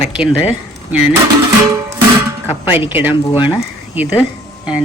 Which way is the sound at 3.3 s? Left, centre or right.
Centre.